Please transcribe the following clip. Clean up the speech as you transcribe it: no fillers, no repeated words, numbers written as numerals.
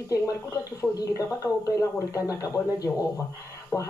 Teng mare ke utlwa ke fodile ka ba ka opela gore kana ka bona Jehova wa.